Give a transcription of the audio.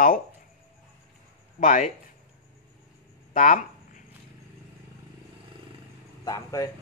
6 7 8 8 cây.